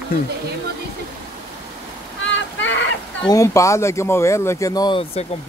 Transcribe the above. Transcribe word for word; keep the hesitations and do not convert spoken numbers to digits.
Dejemos, dice. Con un palo hay que moverlo, es que no se complica.